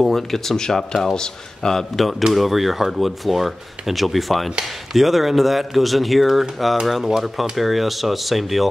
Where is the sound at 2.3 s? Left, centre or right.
Centre.